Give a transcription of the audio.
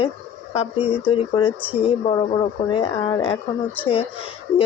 পাপড়ি তৈরি করেছি বড় বড় করে। আর এখন হচ্ছে।